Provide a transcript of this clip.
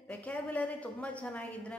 Vocabulary ತುಂಬ ಚೆನ್ನಾಗಿದ್ದರೆ.